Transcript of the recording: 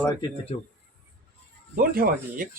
तिथे ठेव. दोन ठेवा की एक.